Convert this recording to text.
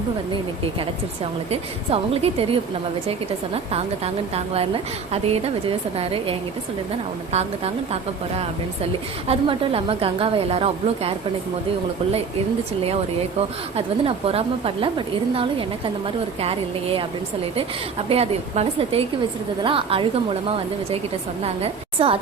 வந்து இன்னைக்கு கிடச்சிருச்சு அவங்களுக்கு. ஸோ அவங்களுக்கே தெரியும், நம்ம விஜய் கிட்ட சொன்னால் தாங்க தாங்கன்னு தாங்குவார்னு. அதே தான் விஜய் சொன்னார், என்கிட்ட சொல்லியிருந்தா நான் உன்னை தாங்க தாங்கன்னு தாங்க போகிறேன் அப்படின்னு சொல்லி. அது மட்டும் இல்லாமல் கங்காவை எல்லாரும் அவ்வளோ கேர் பண்ணிக்கும் போது இவங்களுக்குள்ளே இருந்துச்சு இல்லையா ஒரு ஏக்கம், அது வந்து நான் பொறாமப்படல, பட் இருந்தாலும் எனக்கு அந்த மாதிரி ஒரு கேர் இல்லையே அப்படின்னு சொல்லிட்டு அப்படியே அது மனசில் தேக்கி வச்சிருந்ததெல்லாம் அழுக மூலமாக வந்து விஜய் கிட்ட சொன்னாங்க. ஸோ.